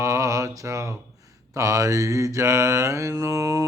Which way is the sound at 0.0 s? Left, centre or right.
Right.